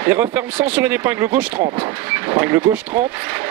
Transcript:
Et referme 100 sur une épingle gauche 30. Épingle gauche 30.